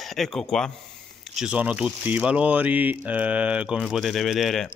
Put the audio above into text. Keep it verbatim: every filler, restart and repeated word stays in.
Ecco qua, ci sono tutti i valori, eh, come potete vedere.